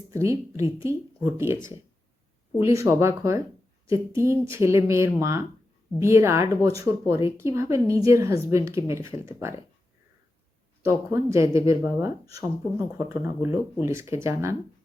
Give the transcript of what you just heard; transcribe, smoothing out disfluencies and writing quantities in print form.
স্ত্রী প্রীতি ঘটিয়েছে। পুলিশ অবাক হয় যে 3 ছেলে মেয়ের মা বিয়ের 8 বছর পরে কিভাবে নিজের হাজবেন্ডকে মেরে ফেলতে পারে। তখন জয়দেবের বাবা সম্পূর্ণ ঘটনাগুলো পুলিশকে জানান।